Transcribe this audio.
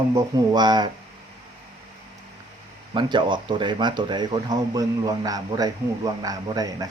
บ่ฮู้ว่า มันจะออกตัวใดมาตัวใด คนเฮาเบิ่งล่วงหน้าบ่ได้ ฮู้ล่วงหน้าบ่ได้นะ